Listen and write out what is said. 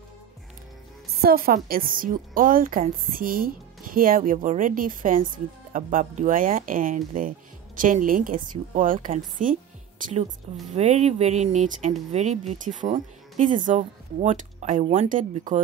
So fam, as you all can see here, we have already fenced with a barbed wire and the chain link. As you all can see, it looks very, very neat and very beautiful. This is all what I wanted because